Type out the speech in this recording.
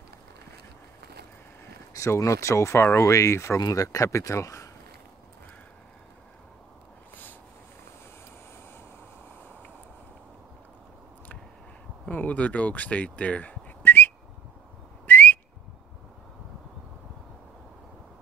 So not so far away from the capital. Oh, the dog stayed there.